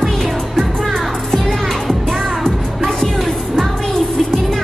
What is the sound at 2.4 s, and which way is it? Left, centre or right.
Music, centre.